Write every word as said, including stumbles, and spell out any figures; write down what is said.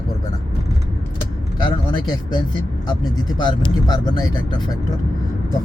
করবে না, কারণ অনেক এক্সপেন্সিভ, আপনি দিতে পারবেন কি পারবেন না এটা একটা ফ্যাক্টর। তখন।